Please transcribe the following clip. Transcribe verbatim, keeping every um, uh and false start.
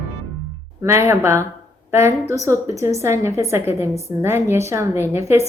Merhaba, ben DUSOT Bütünsel Nefes Akademisi'nden Yaşam ve Nefes